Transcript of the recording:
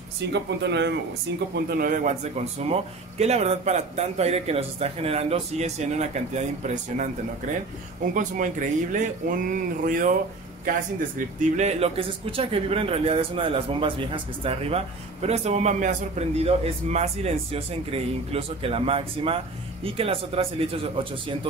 5.9 watts de consumo, que la verdad para tanto aire que nos está generando sigue siendo una cantidad impresionante, ¿no creen? Un consumo increíble, un ruido casi indescriptible. Lo que se escucha que vibra en realidad es una de las bombas viejas que está arriba, pero esta bomba me ha sorprendido, es más silenciosa incluso que la máxima y que las otras Elite 800.